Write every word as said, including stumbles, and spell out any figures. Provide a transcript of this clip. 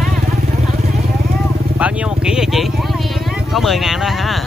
Bao nhiêu một ký vậy chị? Có mười ngàn thôi hả?